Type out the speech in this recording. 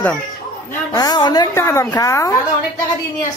দাম, হ্যাঁ অনেক টাকা দাম, খাও। দাদা অনেক টাকা দিয়ে নিয়ে।